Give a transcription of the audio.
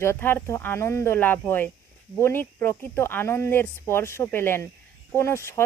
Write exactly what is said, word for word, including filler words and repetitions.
যথার্থ আনন্দ লাভ হয়। বণিক প্রকৃত আনন্দের স্পর্শ পেলেন। কোনো।